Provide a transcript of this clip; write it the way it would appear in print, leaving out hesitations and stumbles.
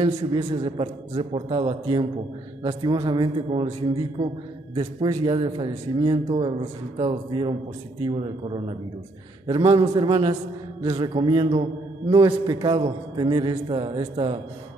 Él se hubiese reportado a tiempo. Lastimosamente, como les indico, después ya del fallecimiento, los resultados dieron positivo del coronavirus. Hermanos, hermanas, les recomiendo, no es pecado tener esta